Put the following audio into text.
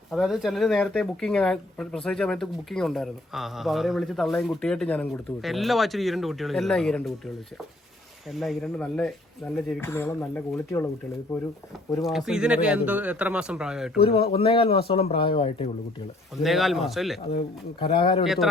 അതായത് ചിലർ നേരത്തെ ബുക്കിംഗ്, പ്രസവിച്ച സമയത്ത് ബുക്കിംഗ് ഉണ്ടായിരുന്നു. അപ്പോൾ അവരെ വിളിച്ച് തള്ളയും കുട്ടിയായിട്ട് ഞാനും കൊടുത്തു വിട്ടു. എല്ലാ ബാച്ചിലും ഈ രണ്ട് കുട്ടികളും? എല്ലാം ഈ രണ്ട് കുട്ടികൾ വെച്ച്, എല്ലാം ഈ രണ്ട് നല്ല നല്ല ചെവിക്ക് നീളം, നല്ല ക്വാളിറ്റിയുള്ള കുട്ടികൾ. ഇപ്പോൾ ഒരു മാസം. ഇതിനൊക്കെ എത്ര മാസം പ്രായമായിട്ട്? 1.25 മാസത്തോളം പ്രായമായിട്ടേ ഉള്ളൂ കുട്ടികൾ. 1.25 മാസം അല്ലേ? അത് കരാകാരം. എത്ര?